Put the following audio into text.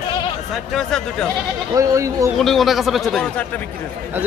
চারটে হয়েছে আর দুটো। ওই ওই ওনার কাছে বেচে নাকি? চারটা বিক্রি হয়েছে। আচ্ছা।